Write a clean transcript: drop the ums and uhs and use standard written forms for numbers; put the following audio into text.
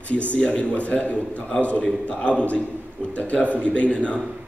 في صيغ الوفاء والتآزر والتعاضد والتكافل بيننا.